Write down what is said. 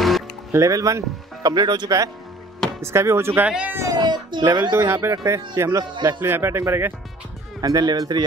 Level 1 complete हो चुका है, इसका भी हो चुका है। लेवल 2 यहाँ पे रखते हैं कि हम लोग बैक फ्लिप यहाँ पे अटेम्प्ट करेंगे, and then level 3।